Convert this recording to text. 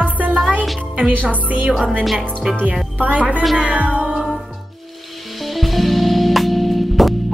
Us a like, and we shall see you on the next video. Bye for now.